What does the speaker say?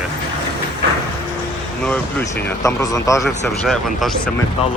Нове включення. Там розвантажився, вже вантажиться метал.